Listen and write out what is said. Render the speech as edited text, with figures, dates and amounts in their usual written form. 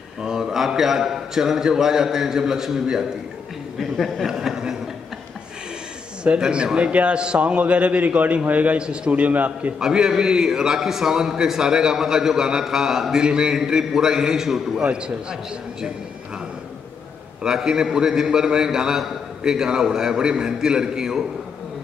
और आपके चरण जब आ जाते हैं जब लक्ष्मी भी आती है। सर, इसमें क्या सॉन्ग वगैरह भी रिकॉर्डिंग होएगा इस स्टूडियो में आपके? अभी अभी राखी सावंत के सारे गामा का जो गाना था दिल में एंट्री, पूरा यहीं शूट हुआ। अच्छा। जी हाँ, राखी ने पूरे दिन भर में एक गाना उड़ाया। बड़ी मेहनती लड़की है वो।